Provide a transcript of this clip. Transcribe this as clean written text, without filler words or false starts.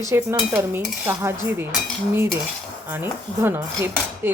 बडीशेपनंतर मी 6 जिरे, मिरे आणि धनं हे.